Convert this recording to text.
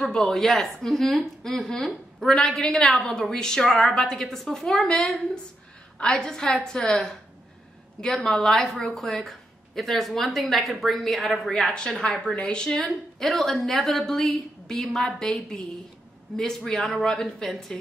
Bowl, yes. We're not getting an album, but we sure are about to get this performance. I just had to get my life real quick. If there's one thing that could bring me out of reaction hibernation, it'll inevitably be my baby, Miss Rihanna Robyn Fenty.